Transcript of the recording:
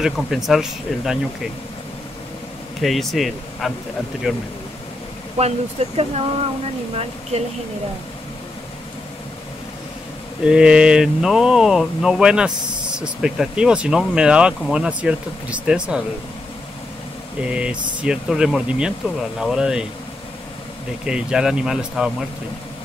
Recompensar el daño que hice anteriormente. Cuando usted cazaba a un animal, ¿qué le generaba? No buenas expectativas, sino me daba como una cierta tristeza, cierto remordimiento a la hora de que ya el animal estaba muerto.